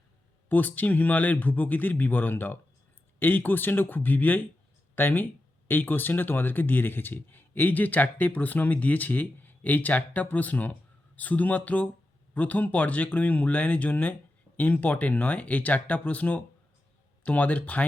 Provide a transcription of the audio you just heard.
পশ্চিম হিমালয়ের ভূপ্রকৃতির বিবরণ দাও। এই কোশ্চেনটা খুব ভিভিআই, তাই আমি এই কোশ্চেনটা তোমাদেরকে দিয়ে রেখেছি। এই যে চারটে প্রশ্ন আমি দিয়েছি, এই চারটা প্রশ্ন শুধুমাত্র প্রথম পর্যায়ক্রমিক মূল্যায়নের জন্য ইম্পর্টেন্ট নয়, এই চারটা প্রশ্ন তোমাদের।